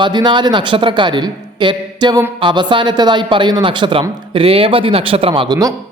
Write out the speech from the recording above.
14 നക്ഷത്രക്കാരിൽ ഏറ്റവും അവസാനത്തേതായി പറയുന്ന നക്ഷത്രം രേവതി നക്ഷത്രമാകുന്നു.